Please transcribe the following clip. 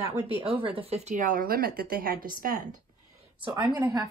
That would be over the $50 limit that they had to spend. So I'm going to have